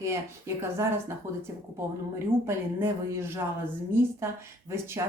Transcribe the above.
Яка зараз знаходиться в окупованому Маріуполі, не виїжджала з міста весь час.